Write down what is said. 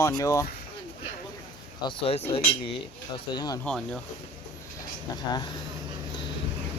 อนอยู่ ข้าวสวยสวยอีหลี ข้าวสวยยังฮ้อนๆ อยู่นะคะ